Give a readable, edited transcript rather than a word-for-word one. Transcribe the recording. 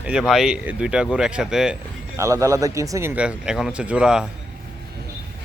এই যে ভাই দুইটা গরু একসাথে আলাদা আলাদা কিনছে, কিন্তু এখন হচ্ছে জোড়া।